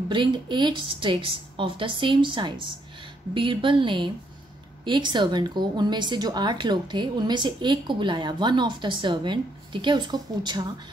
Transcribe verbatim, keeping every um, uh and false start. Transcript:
Bring eight sticks of the same size. Birbal ने एक servant को, उनमें से जो आठ लोग थे उनमें से एक को बुलाया, one of the servant, ठीक है, उसको पूछा।